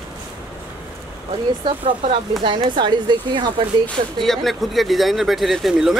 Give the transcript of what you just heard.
और ये सब प्रॉपर आप डिजाइनर साड़ीज देखिए यहाँ पर देख सकते हैं। ये अपने खुद के डिजाइनर बैठे रहते हैं मिलों में।